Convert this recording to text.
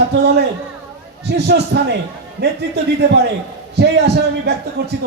ছাত্রদলের শীর্ষস্থানে নেতৃত্ব দিতে পারে, সেই আশা আমি ব্যক্ত করছি।